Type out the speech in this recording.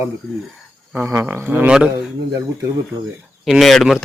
ಹಾಂ ಹಾಂ ನೋಡಿ. ಇನ್ನೊಂದು 2-3 ತರಬೇಕು ನಾವೇ. ಇನ್ನೂ 2-3.